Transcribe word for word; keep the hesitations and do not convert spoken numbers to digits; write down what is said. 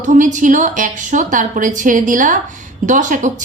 প্রথমে ছিল একশো, তারপরে ছেড়ে দিলা দশ একক।